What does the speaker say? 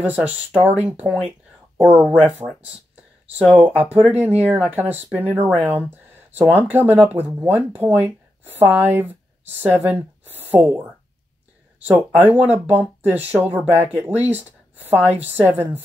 Us a starting point or a reference. So I put it in here and I kind of spin it around. So I'm coming up with 1.574. So I want to bump this shoulder back at least 573.